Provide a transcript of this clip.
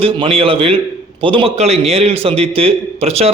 மணியளவில் பொதுமக்களை நேரில் சந்தித்து பிரச்சாரம்.